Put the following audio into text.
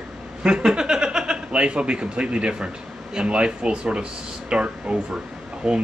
Life will be completely different, and life will sort of start over. A whole